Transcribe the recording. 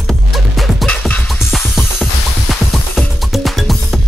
(no speech)